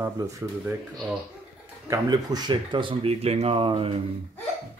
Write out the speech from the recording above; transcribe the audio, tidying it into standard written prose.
Er blevet flyttet væk, og gamle projekter, som vi ikke længere.